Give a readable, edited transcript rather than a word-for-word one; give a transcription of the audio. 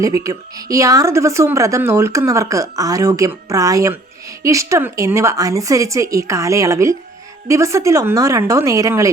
ലഭിക്കും. ഈ 6 ദിവസവും വ്രതം നോൽക്കുന്നവർക്ക് ആരോഗ്യം, പ്രായം, ഇഷ്ടം എന്നിവ അനുസരിച്ച് ഈ കാലയളവിൽ ദിവസത്തിൽ ഒന്നോ രണ്ടോ നേരങ്ങളിൽ.